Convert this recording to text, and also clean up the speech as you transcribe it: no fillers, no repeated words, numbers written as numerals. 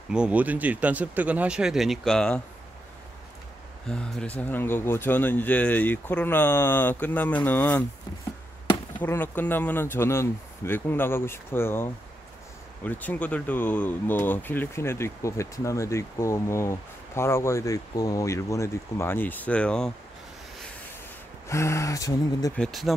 뭐 뭐든지 일단 습득은 하셔야 되니까. 그래서 하는 거고, 저는 이제 이 코로나 끝나면은 저는 외국 나가고 싶어요. 우리 친구들도 뭐 필리핀에도 있고 베트남에도 있고 뭐 파라과이도 있고 뭐 일본에도 있고 많이 있어요. 저는 근데 베트남.